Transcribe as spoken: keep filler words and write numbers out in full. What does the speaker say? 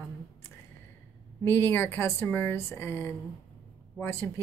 Um, meeting our customers and watching people.